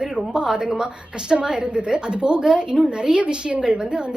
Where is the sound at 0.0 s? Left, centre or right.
Right.